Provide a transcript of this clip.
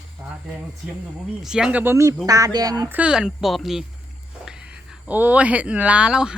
ตาแดงเสียงก็บ่มี เสียงก็บ่มีตาแดงคืออันปอบนี่ โอ้ยเห็นลาเรา